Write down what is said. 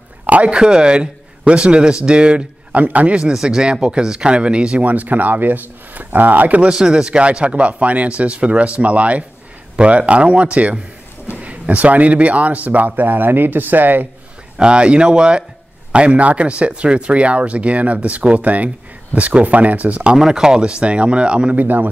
I could listen to this dude. I'm using this example because it's kind of an easy one. It's kind of obvious. I could listen to this guy talk about finances for the rest of my life, but I don't want to. And so I need to be honest about that. I need to say, you know what? I am not going to sit through 3 hours again of the school thing, the school finances. I'm going to call this thing. I'm going to be done with